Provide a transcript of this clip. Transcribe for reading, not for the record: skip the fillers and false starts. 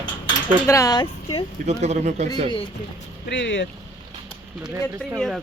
Здрасте. И тот, который мы в конце. Приветик. Привет. Привет, привет.